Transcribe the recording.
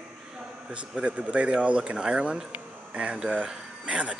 This is the way they all look in Ireland. And man, the